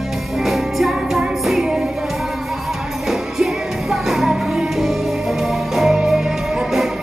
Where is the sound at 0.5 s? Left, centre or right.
Centre.